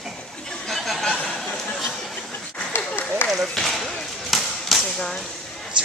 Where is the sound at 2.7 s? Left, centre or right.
Left.